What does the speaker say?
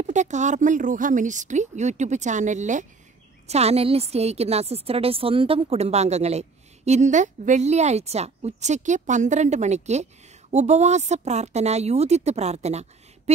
പ്രിയപ്പെട്ട കാർമൽ റൂഹ ministry YouTube ചാനലിനെ സ്നേഹിക്കുന്ന സിസ്റ്ററുടെ സ്വന്തം കുടുംബാംഗങ്ങളെ, ഇന്ന് വെള്ളിയാഴ്ച ഉച്ചയ്ക്ക് 12 മണിക്ക് ഉപവാസ പ്രാർത്ഥന, യൂദിത്ത് പ്രാർത്ഥന.